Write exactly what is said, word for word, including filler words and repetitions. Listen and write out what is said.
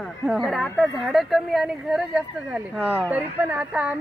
तर आता झाडं कमी आणि घर जास्त झाले, हा. तरी पण आता आम्ही.